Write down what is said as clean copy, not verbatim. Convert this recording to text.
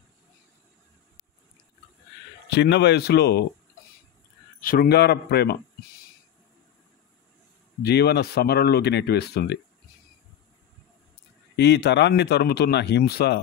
చిన్న వయసులో శృంగార ప్రేమ జీవన సమరంలోకి నెట్టివేస్తుంది. ఈ తరాన్ని తరుముతున్న హింస.